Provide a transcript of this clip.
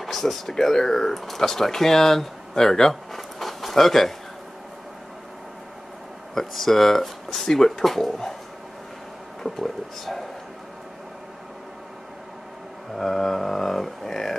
Fix this together best I can. There we go. Okay. Let's see what purple is. And